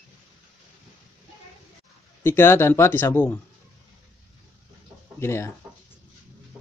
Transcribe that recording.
3 dan 4 disambung. Gini ya.